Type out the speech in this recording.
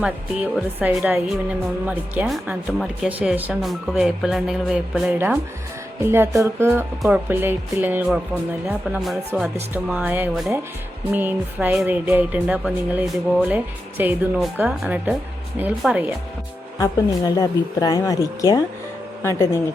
മത്തി ഒരു സൈഡായി. പിന്നെ ഒന്ന് മറിക്കുക. എന്നിട്ട് മറിക്കിയ ശേഷം നമുക്ക് വേപ്പില ഉണ്ടെങ്കിൽ വേപ്പില ഇടാം. ഇല്ലാത്തവർക്ക് കുഴപ്പമില്ല, ഇട്ടില്ലെങ്കിൽ കുഴപ്പമൊന്നുമില്ല. അപ്പോൾ നമ്മുടെ സ്വാദിഷ്ടമായ ഇവിടെ മീൻ ഫ്രൈ റെഡി ആയിട്ടുണ്ട്. അപ്പോൾ നിങ്ങൾ ഇതുപോലെ ചെയ്തു നോക്കുക, എന്നിട്ട് നിങ്ങൾ പറയുക. അപ്പോൾ നിങ്ങളുടെ അഭിപ്രായം അറിയിക്കുക. എന്നിട്ട് നിങ്ങൾ.